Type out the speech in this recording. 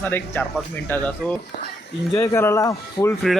एक 4-5 मिनिटाचा. So enjoy करायला फुल फ्रीडम.